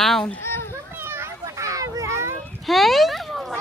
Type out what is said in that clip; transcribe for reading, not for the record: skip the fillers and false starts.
Down. Hey?